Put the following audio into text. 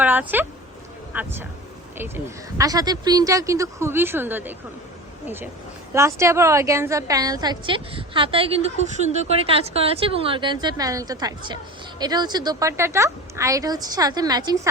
করা আছে। আচ্ছা, এই যে, আর সাথে প্রিন্টটা কিন্তু খুবই সুন্দর দেখুন। এই যে লাস্টে আবার অর্গ্যানজার প্যানেল থাকছে, হাতায় কিন্তু খুব সুন্দর করে কাজ করা আছে এবং অর্গ্যানজার প্যানেলটা থাকছে। এটা হচ্ছে দোপাট্টাটা, আর এটা হচ্ছে সাথে ম্যাচিং।